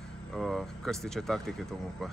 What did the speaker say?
Kar se tiče taktike, to bomo pa.